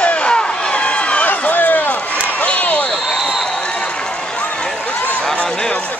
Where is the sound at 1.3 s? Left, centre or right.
Left.